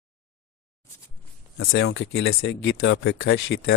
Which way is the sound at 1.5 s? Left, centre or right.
Left.